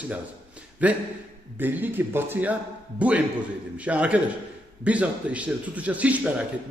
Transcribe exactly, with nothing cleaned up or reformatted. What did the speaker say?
Lazım. Ve belli ki Batı'ya bu empoze edilmiş. Yani arkadaş, biz hatta işleri tutacağız, hiç merak etme.